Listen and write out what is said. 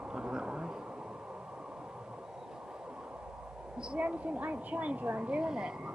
Over that way. It's the only thing that ain't changed around here, isn't it?